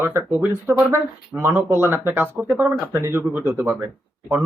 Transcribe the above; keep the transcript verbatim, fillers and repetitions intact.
একটা কবিরাজ হতে পারবেন, মানব কল্যাণে আপনি কাজ করতে পারবেন, আপনি নিজে উপকৃত হতে পারবেন।